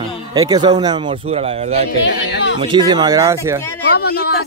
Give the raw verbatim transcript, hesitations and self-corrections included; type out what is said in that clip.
Es que son una hermosura, la verdad que muchísimas gracias. ¿Cómo no?